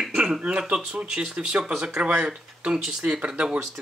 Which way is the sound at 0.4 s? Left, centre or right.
Right.